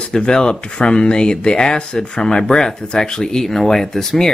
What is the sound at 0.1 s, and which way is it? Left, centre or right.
Speech, centre.